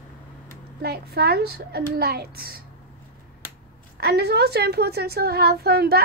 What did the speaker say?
Like fans and lights. And it's also important to have home.